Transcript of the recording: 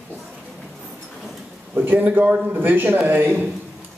The kindergarten, Division A.